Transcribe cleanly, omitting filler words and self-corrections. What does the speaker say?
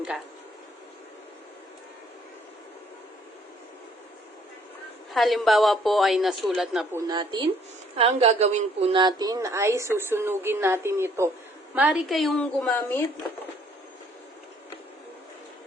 Ka. Halimbawa po ay nasulat na po natin. Ang gagawin po natin ay susunugin natin ito. Maaari kayong gumamit.